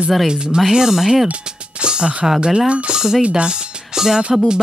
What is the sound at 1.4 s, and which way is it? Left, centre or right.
Music, right.